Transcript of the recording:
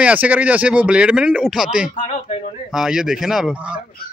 ऐसे करके जैसे वो ब्लेड में नहीं उठाते हैं। खाना होता है इन्होंने। हाँ, ये देखें ना अब।